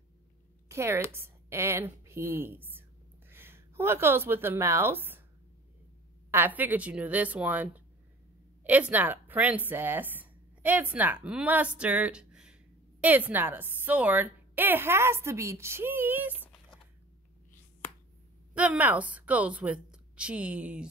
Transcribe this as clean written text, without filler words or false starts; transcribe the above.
Carrots and peas. What goes with the mouse? I figured you knew this one. It's not a princess. It's not mustard. It's not a sword. It has to be cheese. The mouse goes with cheese.